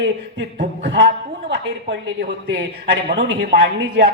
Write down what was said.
ती दुःखातून बाहेर पडलेली होते. आणि म्हणून ही मांडणी जी.